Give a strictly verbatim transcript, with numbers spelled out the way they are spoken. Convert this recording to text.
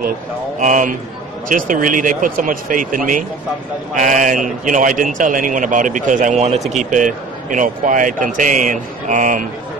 Um, just to really, they put so much faith in me, and you know, I didn't tell anyone about it because I wanted to keep it, you know, quiet, contained. Um,